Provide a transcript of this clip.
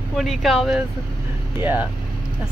What do you call this? Yeah.